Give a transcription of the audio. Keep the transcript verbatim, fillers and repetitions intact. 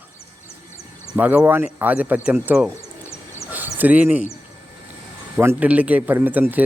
మగవాని ఆధిపత్యంతో స్త్రీని వంటిల్లుకే పరిమితం చే.